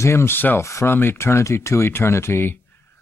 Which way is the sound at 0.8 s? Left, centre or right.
Left.